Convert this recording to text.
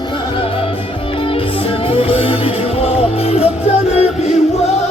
슬픔을 비워 걱정을 비워.